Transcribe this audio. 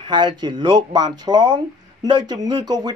ហែលជាលោកបានឆ្លងនៅជំងឺ Covid។